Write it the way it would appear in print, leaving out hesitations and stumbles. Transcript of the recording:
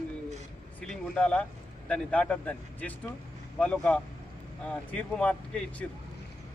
Ceiling ఉండాలా, దాన్ని దాటద్దని just వాళ్ళు ఒక తీర్పు మార్కే ఇచ్చారు.